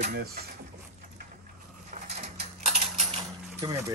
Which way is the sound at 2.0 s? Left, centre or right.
Centre.